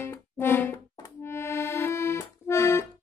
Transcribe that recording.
(no speech)